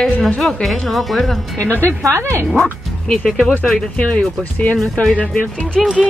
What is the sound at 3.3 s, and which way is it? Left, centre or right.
Speech, centre.